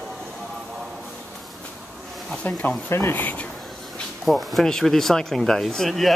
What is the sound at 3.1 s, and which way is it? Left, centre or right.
Speech, left.